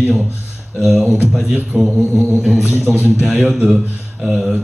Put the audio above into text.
On ne peut pas dire qu'on vit dans une période.